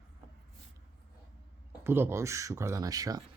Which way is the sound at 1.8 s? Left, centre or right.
Centre.